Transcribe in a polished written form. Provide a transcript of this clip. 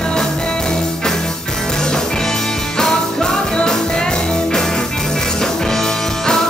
Your name. I'll call your name.